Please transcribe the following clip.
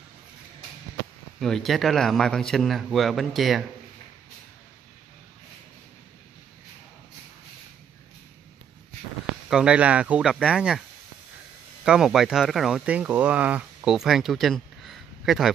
Người chết đó là Mai Văn Sinh, quê ở Bến Tre. Còn đây là khu đập đá nha. Có một bài thơ rất là nổi tiếng của cụ Phan Chu Trinh. Cái thời.